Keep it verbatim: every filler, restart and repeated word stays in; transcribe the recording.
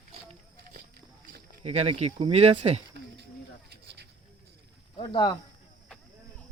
এখানে কি কুমির আছে?